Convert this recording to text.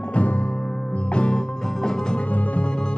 (no speech)